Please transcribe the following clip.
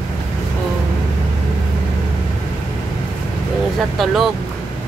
Oh. Yung isa tulog.